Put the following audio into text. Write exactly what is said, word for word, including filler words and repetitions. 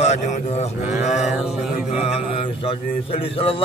صلى.